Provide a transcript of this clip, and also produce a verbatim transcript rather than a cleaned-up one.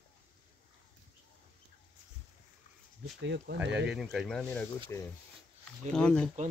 Allá viene un caimán, mira, Gute. ¿Dónde?